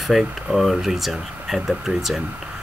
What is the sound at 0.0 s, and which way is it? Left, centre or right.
Speech, centre.